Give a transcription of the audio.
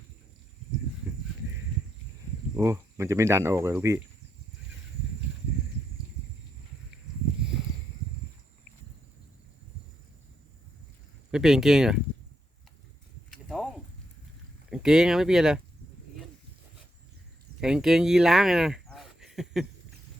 โอ้ มันจะไม่ดันออกเลยลูกพี่ ไม่เปลี่ยนกางเกงเหรอ ไม่ต้อง กางเกงอะไม่เปลี่ยนเลย เปลี่ยน ใส่กางเกงยีนล้างเลยนะ ใช่